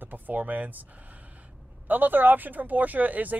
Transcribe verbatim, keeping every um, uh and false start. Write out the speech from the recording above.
The performance. Another option from Porsche is a